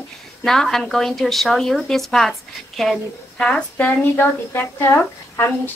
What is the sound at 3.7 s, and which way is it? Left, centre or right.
Speech, left.